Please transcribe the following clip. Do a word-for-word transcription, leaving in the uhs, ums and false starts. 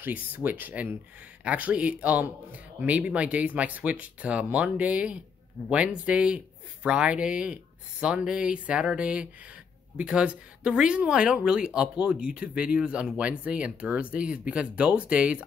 Switch, and actually, um, maybe my days might switch to Monday, Wednesday, Friday, Sunday, Saturday, because the reason why I don't really upload YouTube videos on Wednesday and Thursday is because those days